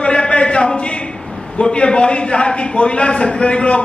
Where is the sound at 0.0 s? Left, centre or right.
Left.